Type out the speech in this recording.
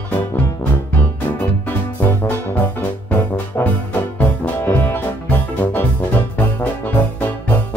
(no speech)